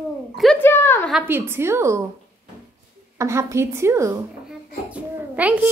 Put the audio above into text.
Good job. I'm happy too. I'm happy too. I'm happy too. Thank you.